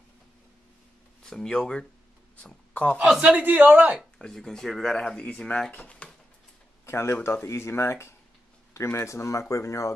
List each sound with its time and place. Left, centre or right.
1.2 s speech: centre
3.2 s a man's voice: right
4.2 s speech: centre; by 6.0 s left
6.9 s speech: left